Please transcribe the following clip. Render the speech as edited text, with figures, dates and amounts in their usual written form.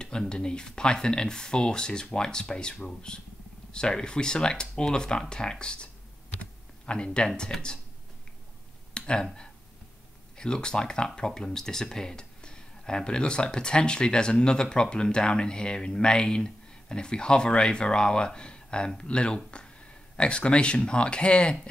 underneath. Python enforces whitespace rules. So if we select all of that text and indent it, it looks like that problem's disappeared. But it looks like potentially there's another problem down in here in main. And if we hover over our little exclamation mark here,